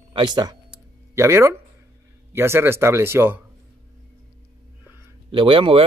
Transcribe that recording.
Ahí está. ¿Ya vieron? Ya se restableció. Le voy a mover.